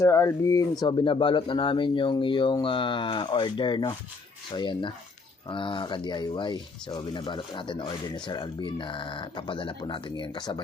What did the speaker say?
Sir Alvin, so binabalot na namin yung order, no. So ayan na, mga ka-DIY. So binabalot natin ang order ni Sir Alvin na papadala po natin ngayon kasabay.